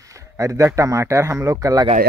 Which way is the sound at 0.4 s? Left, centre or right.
Right.